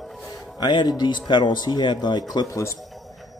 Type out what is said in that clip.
I added these pedals. He had like clipless